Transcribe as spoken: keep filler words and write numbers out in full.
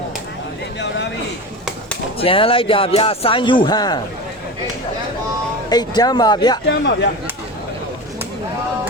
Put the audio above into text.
ကျန်လိုက်တာဗျစိုင်းယူဟန်အိတ်တန်းပါဗျ တန်းပါဗျ။